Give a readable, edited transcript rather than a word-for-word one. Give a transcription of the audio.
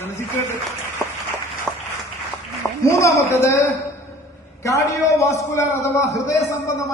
Citrate. മൂന്നാമത്തത് cardio vascular അഥവാ ഹൃദയ സംബന്ധമായ.